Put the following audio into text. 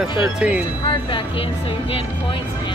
13. Put your card back in so you're getting points, man.